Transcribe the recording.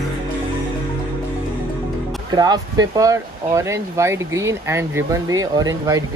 Craft paper orange white green and ribbon भी orange white.